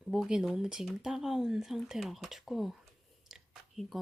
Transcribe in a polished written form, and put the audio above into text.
목이 너무 지금 따가운 상태라 가지고 이거.